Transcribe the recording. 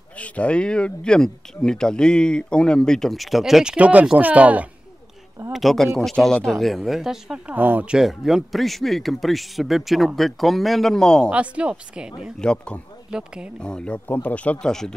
Shtaj djemt në Itali, unë e mbitëm që këto, që këto kanë konë shtalla. Këto kanë konë stallat e dhenve. Tash çfarë ka? Ha, që, janë të prishme, i këm prish sebeb që nuk e kom mendën ma. As lopë s'keni? Lopë kom. Lopë keni? Ha, lopë kom, për ashta të tash.